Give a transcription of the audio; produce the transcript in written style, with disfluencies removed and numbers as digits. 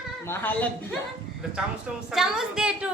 Mahalabia. এটা চামচ টামচ। চামচ দিয়ে একটু।